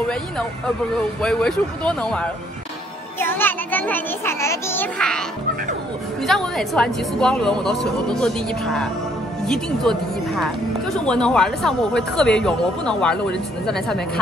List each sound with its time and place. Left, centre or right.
1.2 s speech: centre
6.2 s speech: centre